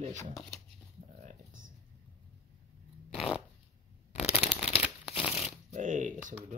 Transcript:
All right. Hey, that's what we do.